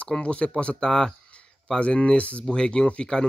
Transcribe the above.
Como você possa estar fazendo nesses borreguinhos ficar no